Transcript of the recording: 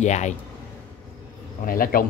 Dài. Con này lá trung.